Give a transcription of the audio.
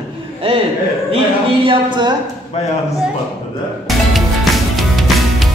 Evet, Nil yaptı. Bayağı hızlı patladı.